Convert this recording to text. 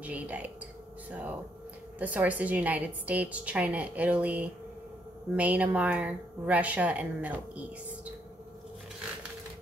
Jadeite. So the source is United States, China, Italy, Myanmar, Russia, and the Middle East.